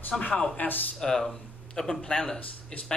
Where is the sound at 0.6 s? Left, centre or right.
Left.